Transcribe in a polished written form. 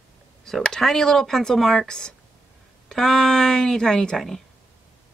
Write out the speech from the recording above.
So tiny little pencil marks. Tiny, tiny, tiny.